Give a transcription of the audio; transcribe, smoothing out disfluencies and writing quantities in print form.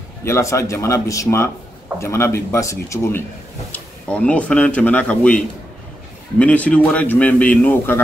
yalasa jamana bɛ suma, jamana bɛ basigi cogo min. Ɔ, n'o fɛnɛ tɛmɛna ka bɔ yen, minisiri wɛrɛ jumɛn bɛ yen n'o ka kan?